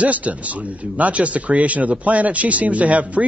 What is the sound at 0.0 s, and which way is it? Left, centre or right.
Speech, right.